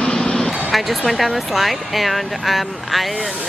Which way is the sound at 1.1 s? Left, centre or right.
Centre.